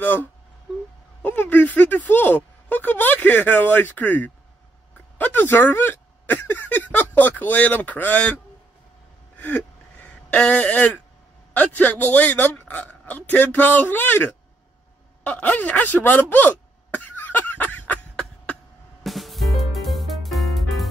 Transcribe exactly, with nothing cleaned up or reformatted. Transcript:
Know, I'm gonna be fifty-four. How come I can't have ice cream? I deserve it. I walk away and I'm crying. And, and I check my weight and I'm, I'm ten pounds lighter. I, I, I should write a book.